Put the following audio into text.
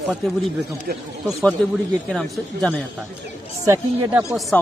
फतेहपुरी बेगम, तो फतेहपुरी गेट के नाम से जाना जाता है। सेकंड गेट आपको।